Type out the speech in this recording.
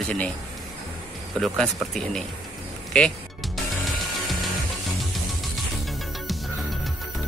Di sini kedudukan seperti ini. Oke.